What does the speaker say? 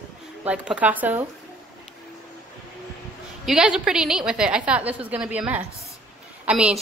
Like Picasso. You guys are pretty neat with it. I thought this was gonna be a mess. I mean,